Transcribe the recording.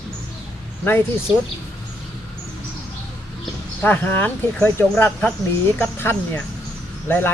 ในที่สุด ทหารที่เคยจงรักภักดีกับท่านเนี่ย หลาย